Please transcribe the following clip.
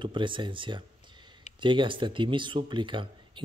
Tu presencia. Llegue hasta ti mi súplica.